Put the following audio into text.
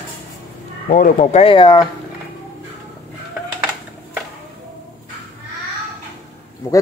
Mua được một cái.